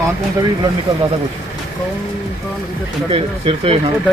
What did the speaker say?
कान से भी ब्लड निकल रहा था कुछ? कौन उनके सिर से? हाँ।